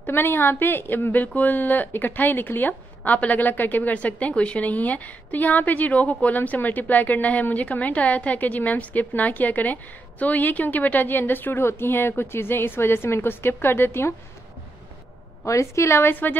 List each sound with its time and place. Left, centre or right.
0.0 s a woman's voice: left
15.4 s a woman's voice: left